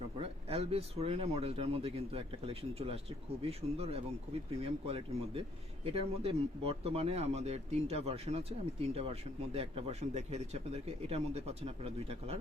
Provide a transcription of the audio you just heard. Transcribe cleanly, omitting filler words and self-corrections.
তারপরে এলবিস ফোরেনা মডেলটার মধ্যে কিন্তু একটা কালেকশন চলে আসছে, খুবই সুন্দর এবং খুবই প্রিমিয়াম কোয়ালিটির মধ্যে। এটার মধ্যে বর্তমানে আমাদের তিনটা ভার্সন আছে, আমি তিনটা ভার্সন মধ্যে একটা ভার্সন দেখিয়ে দিচ্ছি আপনাদেরকে। এটার মধ্যে পাচ্ছেন আপনারা দুইটা কালার।